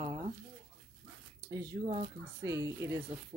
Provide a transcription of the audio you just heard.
As you all can see, it is a